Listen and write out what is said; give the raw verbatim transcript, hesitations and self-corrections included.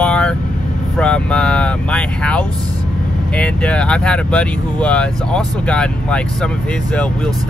Far from uh, my house, and uh, I've had a buddy who uh, has also gotten like some of his uh, wheels.